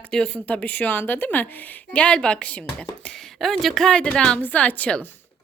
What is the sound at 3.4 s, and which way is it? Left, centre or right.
Speech, centre.